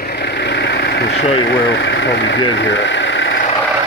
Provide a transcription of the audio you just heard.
We'll show you what we did here.